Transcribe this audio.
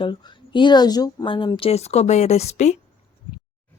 ఈరోజు మనం చేసుకోబోయే రెసిపీ.